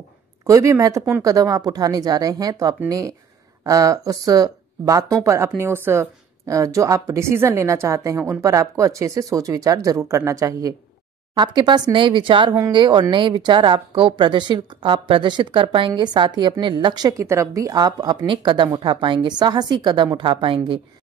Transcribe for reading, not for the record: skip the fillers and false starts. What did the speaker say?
कोई भी महत्वपूर्ण कदम आप उठाने जा रहे हैं तो अपने उस बातों पर, अपने उस जो आप डिसीजन लेना चाहते हैं उन पर आपको अच्छे से सोच विचार जरूर करना चाहिए। आपके पास नए विचार होंगे और नए विचार आपको प्रदर्शित कर पाएंगे। साथ ही अपने लक्ष्य की तरफ भी आप अपने कदम उठा पाएंगे, साहसी कदम उठा पाएंगे।